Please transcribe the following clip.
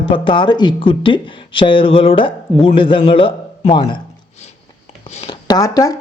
46 equity ഷെയറുകളുടെ ഗുണിതങ്ങളുമാണ്. Tata.